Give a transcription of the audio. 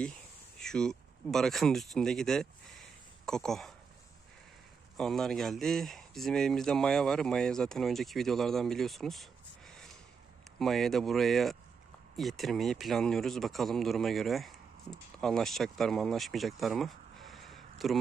Şu barakanın üstündeki de Koko. Onlar geldi. Bizim evimizde Maya var. Maya zaten önceki videolardan biliyorsunuz. Maya'yı da buraya getirmeyi planlıyoruz. Bakalım duruma göre. Anlaşacaklar mı, anlaşmayacaklar mı? Duruma